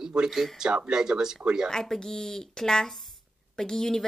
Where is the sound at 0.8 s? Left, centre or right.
Centre.